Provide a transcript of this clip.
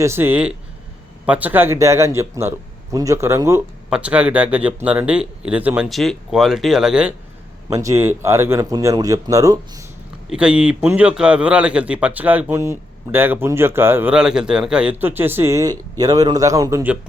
వచ్చేసి పచ్చకాకి డేగ అని చెప్తున్నారు. పుంజు యొక్క రంగు పచ్చకాకి డేగగా చెప్తున్నారండి. ఇదైతే మంచి క్వాలిటీ, అలాగే మంచి ఆరోగ్యమైన పుంజు అని కూడా చెప్తున్నారు. ఇక ఈ పుంజు యొక్క వివరాలకు వెళ్తే, ఈ పచ్చకాకి డేగ పుంజు యొక్క వివరాలకు వెళ్తే కనుక ఎత్తు వచ్చేసి 22 దాకా ఉంటుంది చెప్తున్నారు.